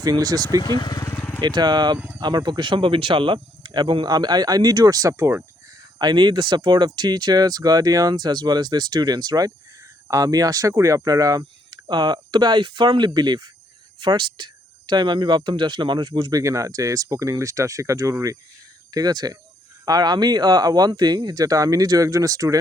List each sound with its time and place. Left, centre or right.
0.0 s speech: right
0.8 s speech: left
1.1 s vehicle: left
1.4 s speech: right
6.0 s speech: right
11.7 s speech: right
13.1 s speech: right
14.0 s speech: right
16.3 s speech: right
18.9 s speech: right